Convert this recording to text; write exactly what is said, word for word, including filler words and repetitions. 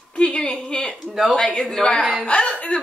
Can you give me a hint? Nope. Like, is it no about, hints. Is it